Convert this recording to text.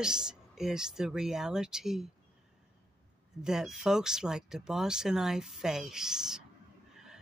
This is the reality that folks like the boss and I face.